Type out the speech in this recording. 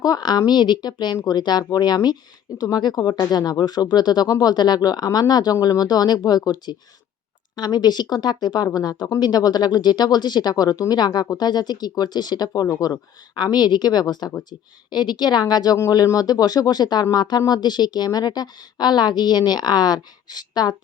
আমি এদিকটা প্ল্যান করি, তারপরে আমি তোমাকে খবরটা জানাবো। সুব্রত তখন বলতে লাগলো, আমার না জঙ্গলের মধ্যে অনেক ভয় করছি, আমি বেশিক্ষণ থাকতে পারবো না। তখন বৃন্দা বলতে লাগলো, যেটা বলছি সেটা করো, তুমি রাঙ্গা কোথায় যাচ্ছে কি করছে সেটা ফলো করো, আমি এদিকে ব্যবস্থা করছি। এদিকে রাঙ্গা জঙ্গলের মধ্যে বসে বসে তার মাথার মধ্যে সেই ক্যামেরাটা লাগিয়ে নে আর তার।